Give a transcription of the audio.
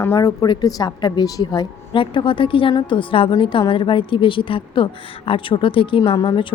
আমার ওপর একটু চাপটা বেশি হয়। আর একটা কথা কি জানো তো, শ্রাবণী তো আমাদের বাড়িতেই বেশি থাকতো, আর ছোটো থেকেই মামামের।